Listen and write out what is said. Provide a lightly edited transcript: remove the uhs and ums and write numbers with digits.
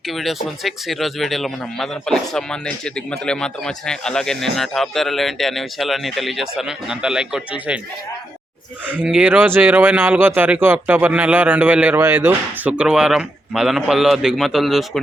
Videos 16. ఈరోజు వీడియోలో మనం మదనపల్లికి సంబంధించి దిగుమతులు ఏమాత్రం వచ్చినాయి, అలాగే నిన్న టాప్ ధరలు ఏంటి అనే విషయాలన్నీ తెలియజేస్తాను. అంతా లైక్ కొట్టి చూసేయండి. ఇంక ఈరోజు 24వ తారీఖు అక్టోబర్ నెల 2025 శుక్రవారం మదనపల్లిలో దిగుమతులు చూసుకుంటే.